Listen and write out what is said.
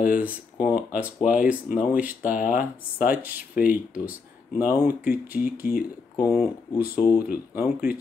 Com as quais não está satisfeitos. Não critique com os outros, não.